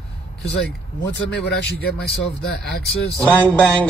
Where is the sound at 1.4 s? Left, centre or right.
Left.